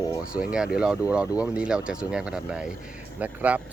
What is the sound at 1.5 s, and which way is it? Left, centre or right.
Speech, centre.